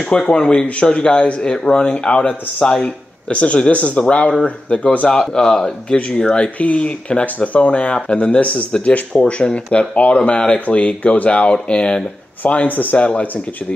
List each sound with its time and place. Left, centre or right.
0.1 s speech: centre
5.3 s speech: centre
12.4 s speech: left